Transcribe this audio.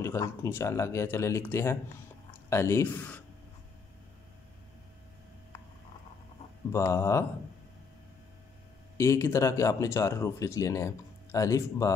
गलत निशान लग गया, चले लिखते हैं अलिफ बा। एक ही तरह के आपने चार हरूफ लिख लेने हैं, अलिफ बा।